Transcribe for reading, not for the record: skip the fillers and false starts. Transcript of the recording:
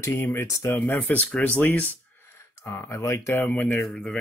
Team, it's the Memphis Grizzlies. I like them when they're the